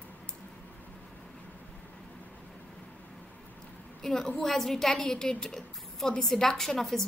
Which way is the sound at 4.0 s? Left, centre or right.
Centre.